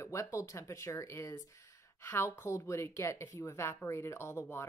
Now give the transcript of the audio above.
Wet bulb temperature is how cold would it get if you evaporated all the water.